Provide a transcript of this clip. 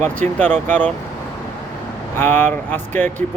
আবার চিন্তারও কারণ। আর আজকে কি।